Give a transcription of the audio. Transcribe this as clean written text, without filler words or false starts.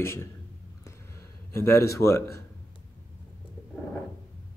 And that is what?